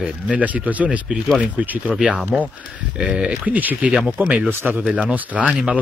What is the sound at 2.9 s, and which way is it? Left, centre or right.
Speech, right.